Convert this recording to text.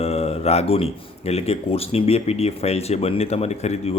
રાગોની, એટલે કે કોર્સની બે પીડીએફ ફાઇલ છે. બંને તમારે ખરીદવી.